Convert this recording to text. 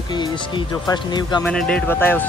कि इसकी जो फर्स्ट नींव का मैंने डेट बताया।